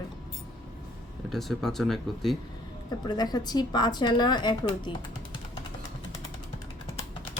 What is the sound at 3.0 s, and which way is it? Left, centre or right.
Speech, centre.